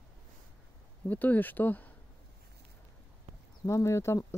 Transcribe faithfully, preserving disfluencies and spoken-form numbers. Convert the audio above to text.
В итоге что? Мама ее там.